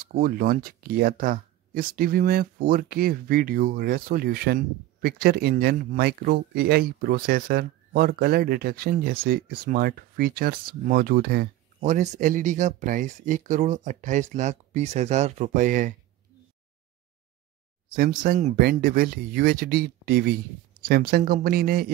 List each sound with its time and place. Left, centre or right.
0.0 s speech: right
17.9 s speech: right